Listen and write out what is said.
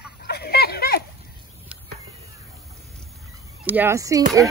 Y'all see,